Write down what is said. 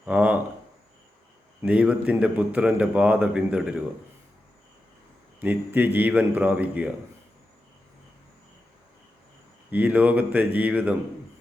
ആ ദൈവത്തിന്റെ പുത്രന്റെ പാത പിന്തുടരുക, നിത്യജീവൻ പ്രാപിക്കുക. ഈ ലോകത്തെ ജീവിതം.